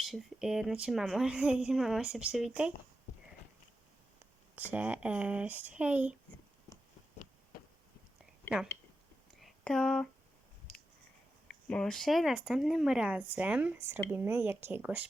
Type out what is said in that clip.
Znaczy mamo, mamo się przywitaj. Cześć, hej. No, to może następnym razem zrobimy jakiegoś.